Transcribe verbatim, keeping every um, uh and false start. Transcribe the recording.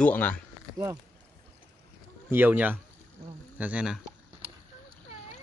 Ruộng à? Vâng. Nhiều nhờ. Vâng. Ra xem nào.